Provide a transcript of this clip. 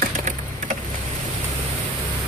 (no speech)